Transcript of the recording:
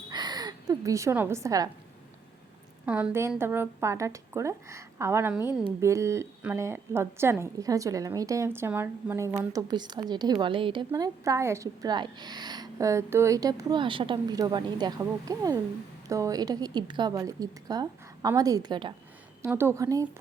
তো ভীষণ অবস্থা খারাপ। দেন তারপর পাটা ঠিক করে আবার আমি বেল মানে লজ্জা নেই, এখানে চলে এলাম। এটাই হচ্ছে আমার মানে গন্তব্যস্থল যেটাই বলে, এটাই মানে প্রায় আসি প্রায়। তো এটা পুরো আসাটা আমি ভিডিও বানিয়ে দেখাবো ওকে। তো এটাকে ঈদগাহ বলে, ঈদগাহ, আমাদের ঈদগাহটা। তো ওখানে।